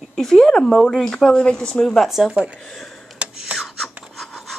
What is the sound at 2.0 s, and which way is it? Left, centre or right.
Speech, centre.